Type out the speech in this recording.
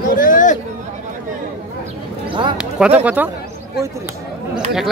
কত কত? 35।